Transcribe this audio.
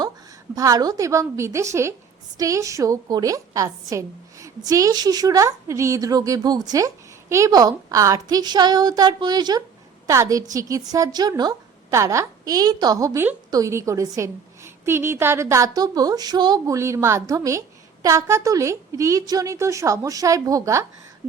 ভারত এবং বিদেশে stage show করে আসছেন। যে শিশুরা হৃদরোগে ভুগছে এবং আর্থিক সহায়তার প্রয়োজন, তাদের চিকিৎসার জন্য তারা এই তহবিল তৈরি করেছেন। তিনি তার দাতব্য শোগুলির মাধ্যমে টাকা তুলে হৃদজনিত সমস্যায় ভোগা।